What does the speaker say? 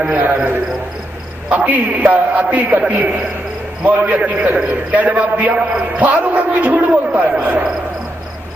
नहीं आ रहा मेरे को, अतीक अतीक, मौलवी अतीक करके क्या जवाब दिया? फारूक अभी झूठ बोलता है।